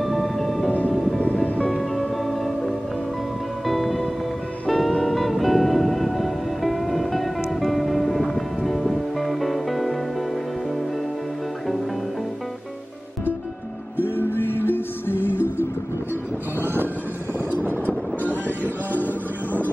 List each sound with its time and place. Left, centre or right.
0.0 s music: centre
1.2 s music: left
1.7 s music: centre
13.9 s music: left
18.3 s music: left